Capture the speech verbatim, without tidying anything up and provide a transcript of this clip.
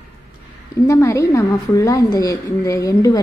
இந்த மாதிரி நம்ம ஃபுல்லாக இந்த இந்த எண்டு.